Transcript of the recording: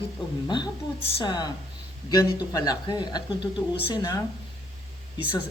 Umabot sa ganito kalaki? At kung tutuusin ha, isa,